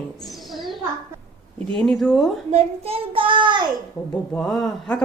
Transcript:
ಇದೇನಿದು? ಮೆಣಸಿನ್ಕಾಯಿ. ಒಬ್ಬೊಬ್ಬ ಹಾಕ.